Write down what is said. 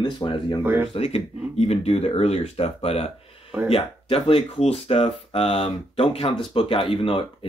This one as a younger version, so they could even do the earlier stuff. But yeah, definitely cool stuff. Don't count this book out, even though it